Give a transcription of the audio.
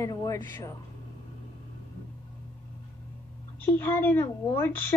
An award show. He had an award show.